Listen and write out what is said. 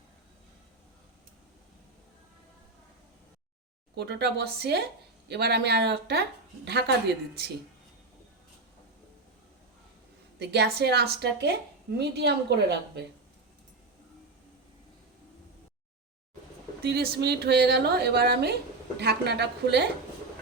কোটোটা বসিয়ে এবার আমি আর একটা ঢাকা দিয়ে দিচ্ছি। তো গ্যাসের আঁচটাকে মিডিয়াম করে রাখবে। 30 মিনিট হয়ে গেল। এবার আমি ঢাকনাটা খুলে।